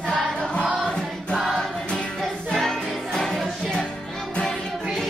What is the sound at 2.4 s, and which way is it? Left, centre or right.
Music, centre.